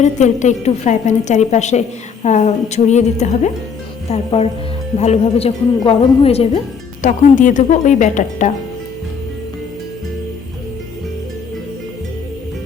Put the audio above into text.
তেলটা একটু ফ্রাই প্যানের চারিপাশে ছড়িয়ে দিতে হবে। তারপর ভালোভাবে যখন গরম হয়ে যাবে তখন দিয়ে দেবো ওই ব্যাটারটা।